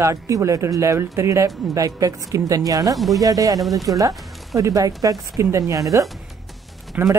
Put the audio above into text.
അടിപൊളിയായിട്ടൊരു level 3യുടെ back pack skin തന്നെയാണ്. ബുയ day അനുബന്ധിച്ചുള്ള ഒരു back pack skin തന്നെയാണിത്. നമ്മുടെ.